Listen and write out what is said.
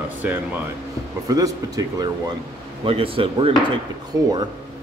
Sanmai. But for this particular one, like I said, we're going to take the core.